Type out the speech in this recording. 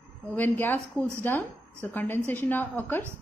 When gas cools down, so condensation occurs.